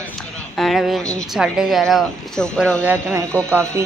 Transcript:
And अभी 11:30 से ऊपर हो गया, तो मेरे को काफ़ी।